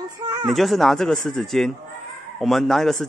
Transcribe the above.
你就是拿这个湿纸巾，我们拿一个湿。